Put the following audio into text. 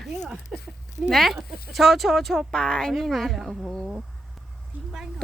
นะโชว์โชว์โชว์ปลาไอ้นี่หน่อยโอ้โห ทิ้งบ้านเขา